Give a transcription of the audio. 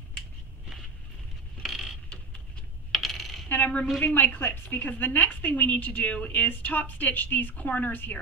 And I'm removing my clips because the next thing we need to do is top stitch these corners here.